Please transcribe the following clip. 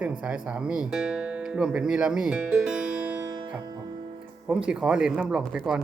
ทิงสาย 3 มี รวมเป็นมีละมี ครับผม ผมสิขอเล่นนำร่องไปก่อน